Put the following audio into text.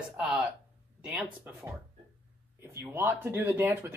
Dance before. If you want to do the dance with